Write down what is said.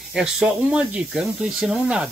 É só uma dica, eu não estou ensinando nada.